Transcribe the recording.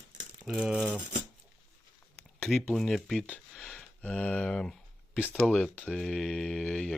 Кріплення під пістолет.